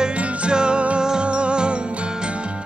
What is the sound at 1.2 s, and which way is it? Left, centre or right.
Music, right.